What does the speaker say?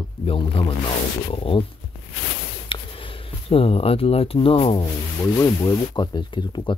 명사만 나오고요. 자, I'd like to know. 뭐 이번엔 뭐 해볼까? 계속 똑같.